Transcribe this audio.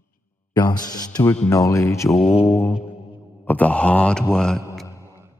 Just to acknowledge all of the hard work.